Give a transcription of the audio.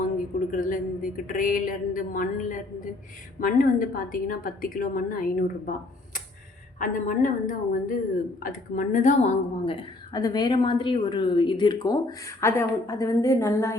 வாங்கி கொடுக்குறதுலேருந்து, ட்ரேலேருந்து, மண்ணுலேருந்து. மண் வந்து பார்த்திங்கன்னா 10 கிலோ மண் 500 ரூபா. அந்த மண்ணை வந்து அவங்க வந்து அதுக்கு மண் தான் வாங்குவாங்க. அது வேறு மாதிரி ஒரு இது இருக்கும். அது வந்து நல்லா.